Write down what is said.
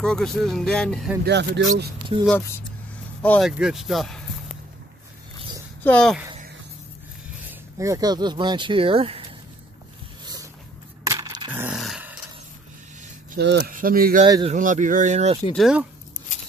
Crocuses and daffodils, tulips, all that good stuff. So I gotta cut this branch here. So some of you guys, this will not be very interesting too.